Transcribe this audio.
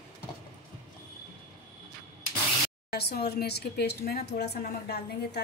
सरसों और मिर्च के पेस्ट में ना थोड़ा सा नमक डाल देंगे।